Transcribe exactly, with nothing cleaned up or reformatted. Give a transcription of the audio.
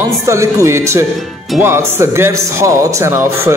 Once the liquid wax gets hot enough,